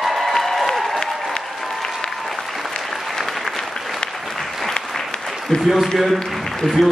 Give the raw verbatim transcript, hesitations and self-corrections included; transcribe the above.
It feels good. It feels